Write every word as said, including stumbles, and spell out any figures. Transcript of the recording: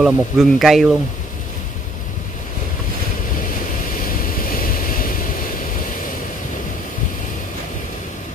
Là một rừng cây luôn.